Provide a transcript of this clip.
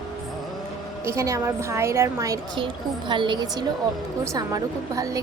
এখানে আমার ভাইয়ের আর মায়ের খেয়ে খুব ভালো লেগেছিলো, অফকোর্স আমারও খুব ভালো।